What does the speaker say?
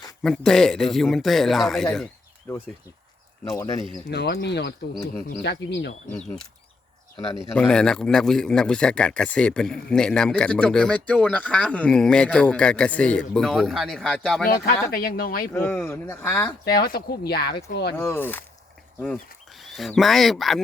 มันเตะได้ทิว มันเตะหลาย ไม่ใช่ เด้อ นี่ ดูสิ หนอนนะนี่ หนอน มีหนอนตู้ จักที่มีหนอน ขนาดนี้ เบิ่งแน่ นักวิชาการเกษตรเพิ่นแนะนำกัน เบิ่งเด้อ แม่โจ้นะคะ แม่โจ้การเกษตร เบิ่ง หนอนค่ะ นี่ค่ะ จำไว้นะคะ หนอนค่ะ ตั้งแต่ยังน้อยพุ้น เออ นี่นะคะ แต่ว่าต้องคุมยาไว้ก่อน เออ ไม่